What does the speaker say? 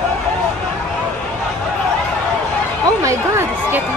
Oh my God, it's getting